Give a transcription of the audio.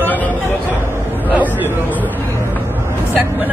Oh.